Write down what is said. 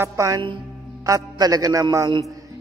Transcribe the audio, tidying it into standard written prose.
At talaga namang